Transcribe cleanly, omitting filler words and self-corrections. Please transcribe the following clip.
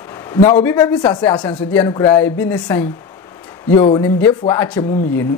Na obi bɛbisa sɛ ahyɛnsodeɛ no koraa ebi ne sɛn? Yoo, nimdeefoɔ akyɛ mu mmienu.